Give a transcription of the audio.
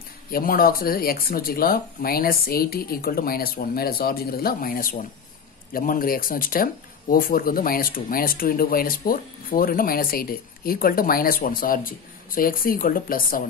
எம்மோட oxidation எக்ஸ்னு வச்சுக்கலாம். -8 equal to -1. மேலே சார்ஜுங்கிறதுல -1. எம்ஒன்கிற எக்ஸ்னு வச்சுட்டேன். ஓ ஃபோருக்கு வந்து -2, -2 into -4, 4 into -8 equal to -1 charge. So x equal to +7.